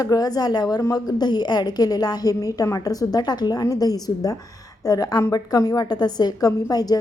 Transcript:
सगळं झाल्यावर मग दही ॲड केलेलं आहे मी, टमाटरसुद्धा टाकलं आणि दहीसुद्धा. तर आंबट कमी वाटत असेल, कमी पाहिजे.